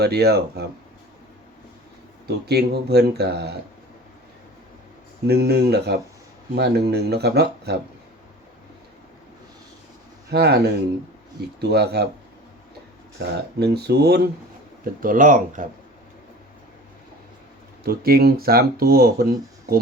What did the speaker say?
เดียวครับ ตัวเก่งของเพิ่นกะ11แหละครับ มา11เนาะครับเนาะครับ51อีกตัวครับ กะ10เป็นตัวร่องครับ ตัวเก่ง3ตัวคนกลม